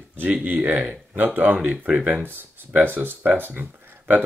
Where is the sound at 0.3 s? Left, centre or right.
Right.